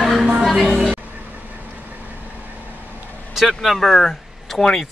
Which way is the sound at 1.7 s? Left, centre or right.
Right.